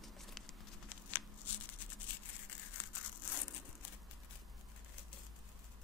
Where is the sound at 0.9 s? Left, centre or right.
Left.